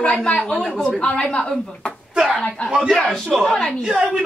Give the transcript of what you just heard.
Write my own book. I'll write my own book. Like, well, yeah, sure. You know what I mean? Yeah, we